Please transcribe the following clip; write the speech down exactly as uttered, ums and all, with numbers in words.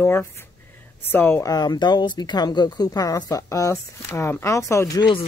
North. So um, those become good coupons for us. Um, also, Jules.